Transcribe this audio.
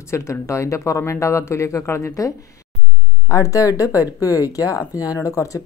മുറിച്ചെടുത്തിട്ടുണ്ട് കേട്ടോ. അതിന്റെ പുറമേ ഉണ്ടാവുന്ന തൊലിയൊക്കെ കളഞ്ഞിട്ട് അടുത്തായിട്ട് പരിപ്പ് വേവിക്കുക. അപ്പോൾ ഞാനിവിടെ കുറച്ച്